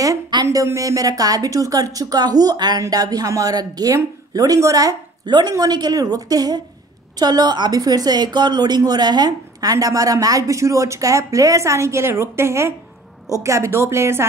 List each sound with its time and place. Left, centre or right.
0.3 s a sound: right
0.7 s a woman's voice: right
2.8 s a woman's voice: right
5.5 s a woman's voice: right